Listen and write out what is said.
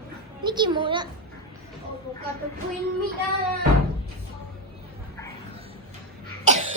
นี่กี่โมงเนี่ย โอ้โห Got to bring me down.